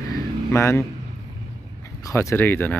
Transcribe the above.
من خاطره‌ای دارم.